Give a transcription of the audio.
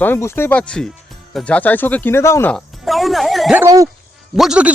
আমি বুঝতেই পারছি, তা যা চাইছো ওকে কিনে দাও না। ঢেট বাবু, বলছি তো।